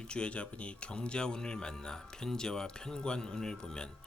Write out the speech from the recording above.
일주여자분이 경자운을 만나 편재와 편관운을 보면.